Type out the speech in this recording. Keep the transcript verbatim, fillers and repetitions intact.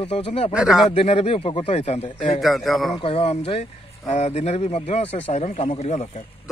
ହେଉଛନ୍ତି ଆପଣ, ଦିନରେ ବି ଉପକୃତ ହେଇଥାନ୍ତେ। ଆପଣଙ୍କ କହିବା ଅନୁଯାୟୀ ଦିନରେ ବି ମଧ୍ୟ ସେ ସାଇରନ୍ କାମ କରିବା ଦରକାର।